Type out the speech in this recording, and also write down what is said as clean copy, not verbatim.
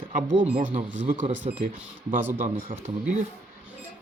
Або можна використати базу даних автомобілів.